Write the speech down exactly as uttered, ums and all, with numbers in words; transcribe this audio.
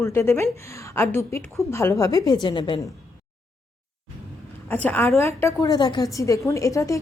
উল্টে দেবেন আর দু পিঠ খুব ভালোভাবে ভেজে নেবেন। আচ্ছা, আরও একটা করে দেখাচ্ছি, দেখুন এটাতে।